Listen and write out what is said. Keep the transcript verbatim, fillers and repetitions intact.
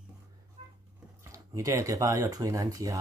你这给爸又出一难题啊！